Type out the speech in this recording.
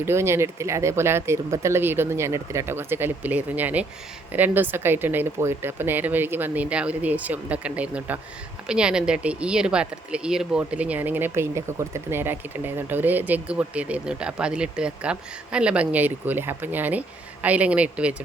Video ഞാൻ എടുത്തില്ല. അതേപോലെ ആ തെരുമ്പത്തുള്ള വീടൊന്നും ഞാൻ എടുത്തില്ല കേട്ടോ. കുറച്ച് കലിപ്പിലായിരുന്നു ഞാൻ. 2 ദിവസമൊക്കെ ആയിട്ടുണ്ട് അതിന് പോയിട്ട്. അപ്പോൾ നേരെ വഴുകി വന്നതിന്റെ ആ ഒരു ദേഷ്യം ഇതൊക്കെ ഉണ്ടായിരുന്നു കേട്ടോ. അപ്പോൾ ഞാൻ എന്താട്ടി ഈ ഒരു പാത്രത്തിൽ ഈ ഒരു ബോട്ടിൽ ഞാനിങ്ങനെ പെയിൻറ്റൊക്കെ കൊടുത്തിട്ട് നേരാക്കിയിട്ടുണ്ടായിരുന്നു കേട്ടോ. ഒരു ജഗ്ഗ് പൊട്ടിയതായിരുന്നു കേട്ടോ. അപ്പോൾ അതിലിട്ട് വെക്കാം, നല്ല ഭംഗിയായിരിക്കുമല്ലേ. അപ്പോൾ ഞാൻ അതിലിങ്ങനെ ഇട്ട് വെച്ചു.